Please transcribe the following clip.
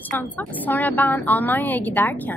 Çanta. Sonra ben Almanya'ya giderken